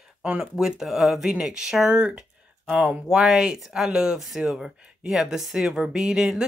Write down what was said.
On with the V-neck shirt, white. I love silver. You have the silver beading.